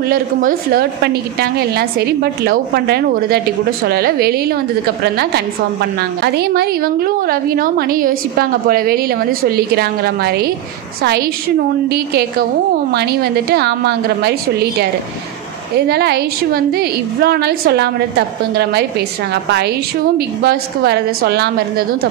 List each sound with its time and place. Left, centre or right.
0.1 s a woman's voice: right
15.9 s a woman's voice: right
20.2 s a woman's voice: right